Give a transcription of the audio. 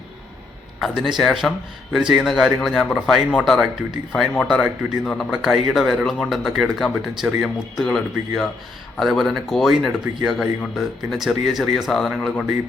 അതിനുശേഷം ഇവർ ചെയ്യുന്ന കാര്യങ്ങൾ ഞാൻ പറഞ്ഞ fine motor activity. Fine motor activity എന്ന് പറഞ്ഞാൽ നമ്മുടെ കൈയുടെ വിരലും കൊണ്ട് എന്തൊക്കെ എടുക്കാൻ പറ്റും, ചെറിയ മുത്തുകൾ എടുപ്പിക്കുക, അതേപോലെ തന്നെ കോയിൻ എടുപ്പിക്കുക കൈ കൊണ്ട്, പിന്നെ ചെറിയ ചെറിയ സാധനങ്ങൾ കൊണ്ട് ഈ